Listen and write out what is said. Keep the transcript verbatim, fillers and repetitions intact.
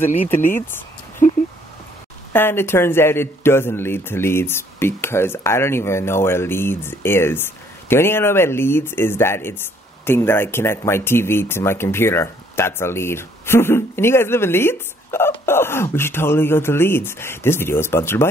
Does it lead to Leeds? And it turns out it doesn't lead to Leeds because I don't even know where Leeds is. The only thing I know about Leeds is that it's the thing that I connect my T V to my computer. That's a lead. And you guys live in Leeds? We should totally go to Leeds. This video is sponsored by